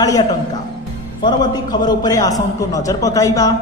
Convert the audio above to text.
କାଳିଆ ଟଙ୍କା। ପରବର୍ତ୍ତୀ ଖବର ଉପରେ ଆସନ୍ତୁ ନଜର ପକାଇବା।